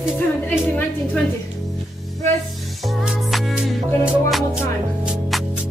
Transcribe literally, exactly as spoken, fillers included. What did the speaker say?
Sixteen, seventeen, eighteen, nineteen, twenty. Rest. We're gonna go one more time.